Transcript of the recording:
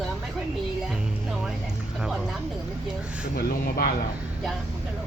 อไม่ค่อยมีแล้วน้อยแหละแต่ก่อนน้ำเหนือมันเยอะ ก็เหมือนลงมาบ้านเรา จ้ะมันก็ลง